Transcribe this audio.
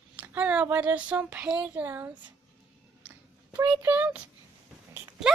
I don't know, but there's some playgrounds. Playgrounds?